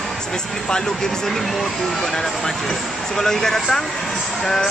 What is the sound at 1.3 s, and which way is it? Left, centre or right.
Speech, centre.